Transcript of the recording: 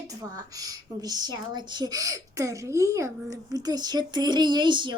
Два. Обіцяла три, але буде чотири. Я ще.